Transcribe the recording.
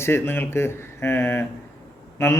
നിങ്ങൾക്ക്.